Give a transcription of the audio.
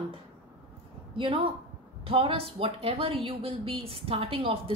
You know, Taurus, whatever you will be starting off this